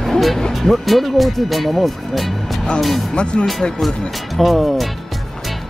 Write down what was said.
で、乗り心地どんなもんですかね。街乗り最高ですね。ああ。